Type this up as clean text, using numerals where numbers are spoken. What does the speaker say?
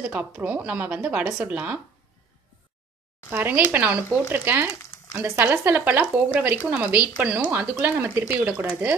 அதுக்கப்புறம் நம்ம வந்து வடை சுடலாம். பாருங்க, இப்போ நான் ஒன்று போட்டிருக்கேன். அந்த சலசலப்பெல்லாம் போகிற வரைக்கும் நம்ம வெயிட் பண்ணணும். அதுக்குள்ளே நம்ம திருப்பி விடக்கூடாது.